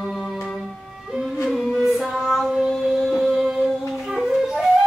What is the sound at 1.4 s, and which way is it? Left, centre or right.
Music, centre.